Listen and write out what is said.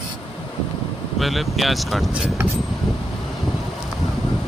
पहले प्याज काटते हैं।